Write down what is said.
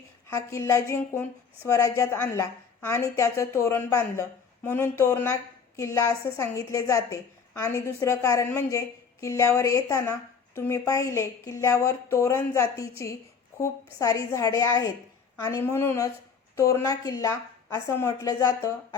हा किल्ला जिंकून स्वराज्यात आणला आणि त्याचं तोरण बांधलं, म्हणून तोरणा किल्ला असं सांगितले जाते. आणि दुसरं कारण म्हणजे किल्ल्यावर येताना तुम्ही पाहिले, किल्ल्यावर तोरण जातीची खूप सारी झाडे आहेत आणि म्हणूनच तोरणा किल्ला असं म्हटलं जातं.